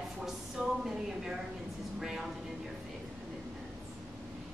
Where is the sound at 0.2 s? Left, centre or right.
Centre.